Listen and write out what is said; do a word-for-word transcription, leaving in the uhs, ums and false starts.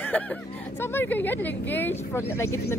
Someone can get engaged from like it's in the